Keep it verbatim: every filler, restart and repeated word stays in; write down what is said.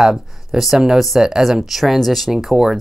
There's some notes that as I'm transitioning chords,